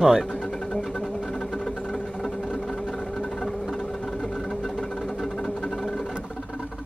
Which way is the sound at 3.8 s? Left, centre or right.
Centre.